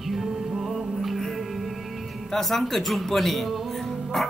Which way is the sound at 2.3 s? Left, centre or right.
Centre.